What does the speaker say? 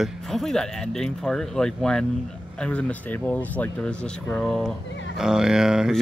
Probably that ending part, like when I was in the stables, like there was this girl. Oh yeah.